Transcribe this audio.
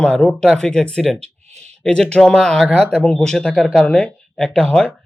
Road traffic accident, এই যে trauma, আঘাত এবং বসে থাকার কারণে একটা হয়।